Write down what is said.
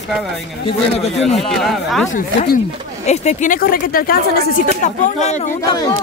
¿Qué tiene? ¿Qué tiene? ¿Ah? ¿Qué tiene? Tiene corre que te alcanza, necesito un tapón, no, un tapón.